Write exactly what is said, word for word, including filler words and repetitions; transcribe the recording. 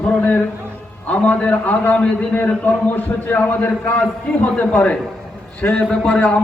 ধরনের আমাদের আগামী দিনের কর্মসূচি, আমাদের কাজ কি হতে পারে সে ব্যাপারে।